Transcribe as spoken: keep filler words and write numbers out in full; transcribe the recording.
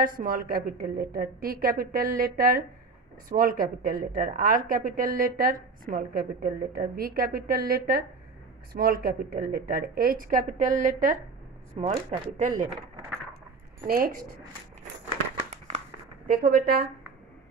Small capital letter, T capital letter, small capital letter, R capital letter, small capital letter, B capital letter, small capital letter, H capital letter, small capital letter. Next देखो बेटा।